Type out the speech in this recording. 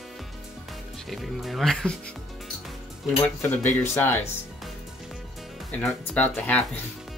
Shaving my arm. We went for the bigger size, and it's about to happen.